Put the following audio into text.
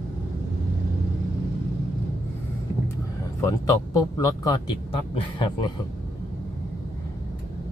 ฝนตกปุ๊บรถก็ติดปั๊บนะครับนี่